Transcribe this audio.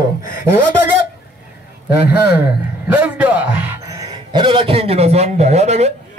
Ịghọtago? Ehe. Let's go. Another king nọ under. Ịghọtago?